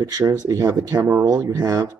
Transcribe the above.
Pictures, you have the camera roll, you have.